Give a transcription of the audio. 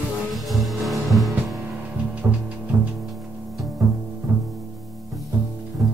(no speech)